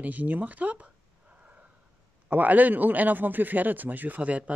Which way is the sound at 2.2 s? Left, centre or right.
Right.